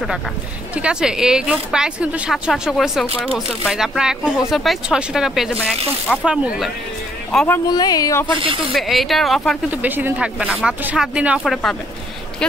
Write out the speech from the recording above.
টাকা, ঠিক আছে? এইগুলো প্রাইস কিন্তু 700-800 করে সেল করে হোলসেল প্রাইস। আপনারা এখন হোলসেল প্রাইস 600 টাকা পেয়ে যাবেন একদম অফার মূল্যে। অফার মূল্যে এই অফার কিন্তু, এটার অফার কিন্তু বেশি দিন থাকবে না, মাত্র 7 দিনে অফারে পাবেন, ঠিক আছে?